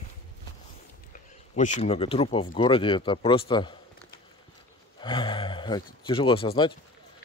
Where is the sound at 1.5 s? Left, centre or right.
Left.